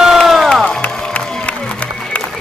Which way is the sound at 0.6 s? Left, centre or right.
Left.